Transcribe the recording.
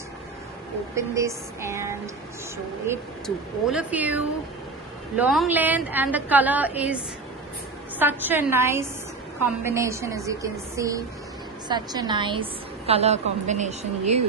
Open this and show it to all of you. Long length, and the color is such a nice combination, as you can see, such a nice color combination.